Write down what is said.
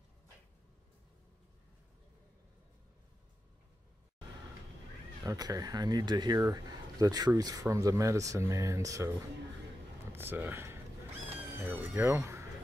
Okay, I need to hear the truth from the medicine man, so let's, there we go.